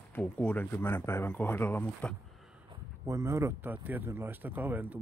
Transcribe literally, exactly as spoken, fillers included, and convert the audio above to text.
Loppuu kuudenkymmenen päivän kohdalla, mutta voimme odottaa tietynlaista kaventumista.